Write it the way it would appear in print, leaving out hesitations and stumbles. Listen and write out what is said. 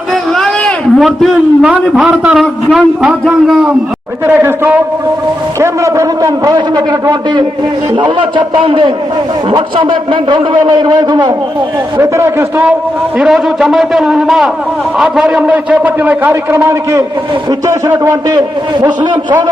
వర్ధిల్లాలి భారత రాజ్యాంగం. వ్యతిరేకిస్తూ కేంద్ర ప్రభుత్వం ప్రవేశపెట్టినటువంటి నల్ల చట్టాన్ని వక్ఫ్ అమెండ్మెంట్ 2025ను వ్యతిరేకిస్తూ ఈరోజు జమైతేల్ ఉల్మా ఆధ్వర్యంలో చేపట్టిన కార్యక్రమానికి ఇచ్చేసినటువంటి ముస్లిం సోదరు.